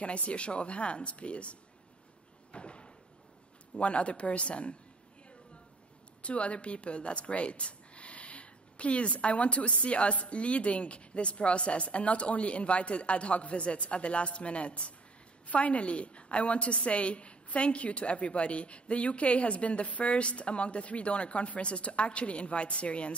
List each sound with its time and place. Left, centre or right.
0.0 s a woman's voice: left
2.5 s door: left
3.7 s speech: left
6.2 s a woman's voice: left